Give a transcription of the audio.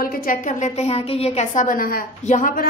के चेक कर लेते हैं कि ये कैसा बना है। यहाँ पर।